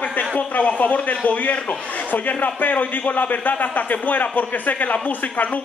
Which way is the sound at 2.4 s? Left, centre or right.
Left.